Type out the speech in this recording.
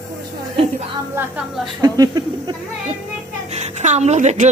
পুরুষ মানুষ আমলা কামলা সব। আমলা দেখলে।